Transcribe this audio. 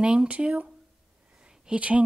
Name to? He changed.